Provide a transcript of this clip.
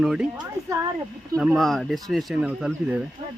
ನೋಡಿ, ನಮ್ಮ ಡೆಸ್ಟಿನೇಷನ್ ನಾವು ತಲುಪಿದ್ದೇವೆ.